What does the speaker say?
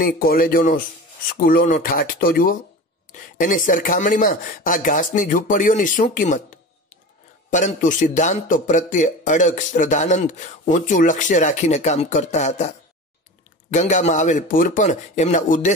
કોલેજોનો, સ્કૂલોનો ઠાઠ તો જુઓ, એની સરખામણીમાં આ ઘાસની ઝૂંપડીઓની શું કિંમત? પરંતુ સિદ્ધાંતો પ્રત્યે અડગ શ્રદ્ધાનંદ ઊંચું લક્ષ્ય રાખીને કામ કરતા હતા. ગંગામાં આવેલ પૂર પણ એમના ઉદ્દેશ.